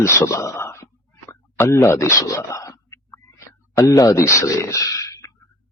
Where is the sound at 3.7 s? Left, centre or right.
Left.